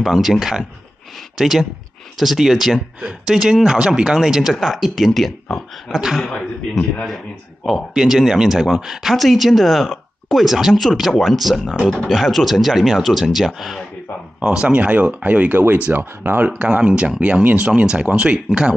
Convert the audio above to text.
房间看，这一间，这是第二间，这一间好像比刚刚那间再大一点点哦。那它也是边间，它两面采光。哦，边间两面采光，它这一间的柜子好像做的比较完整啊，还有做层架，里面还有做层架，上面还可以放。哦，上面还有一个位置哦。然后刚刚阿明讲两面双面采光，所以你看。